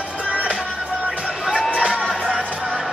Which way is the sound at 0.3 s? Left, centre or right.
Right.